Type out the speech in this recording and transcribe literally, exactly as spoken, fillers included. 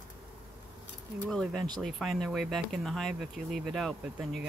They will eventually find their way back in the hive if you leave it out, but then you